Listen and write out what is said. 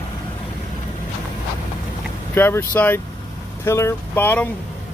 Driver's side pillar bottom.